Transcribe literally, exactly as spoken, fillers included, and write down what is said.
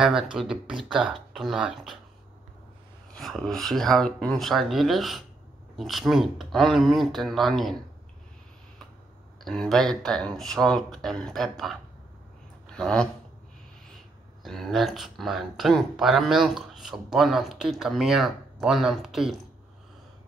Have it with the pita tonight. So you see how inside it is? It's meat, only meat and onion. And vegeta and salt and pepper. No? And that's my drink, buttermilk. So bon appetit, Amir, bon appetit.